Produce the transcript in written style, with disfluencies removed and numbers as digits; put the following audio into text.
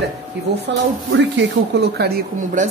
E vou falar o porquê que eu colocaria como brasileira.